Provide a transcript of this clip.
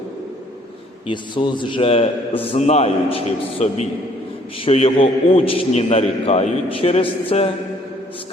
Ісус же, знаючи в собі, що його учні нарікають через це,